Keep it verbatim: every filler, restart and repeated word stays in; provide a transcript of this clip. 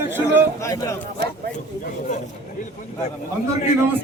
అధ్యక్షులు, అందరికీ నమస్కారం.